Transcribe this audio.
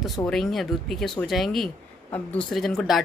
तो सो रही हैं, दूध पी के सो जाएंगी। अब दूसरे जन को डांट।